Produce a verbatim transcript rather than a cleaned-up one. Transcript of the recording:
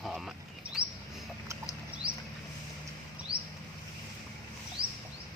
หอมอ่ะ